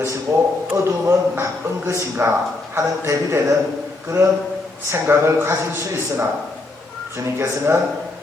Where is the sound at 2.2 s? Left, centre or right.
Right.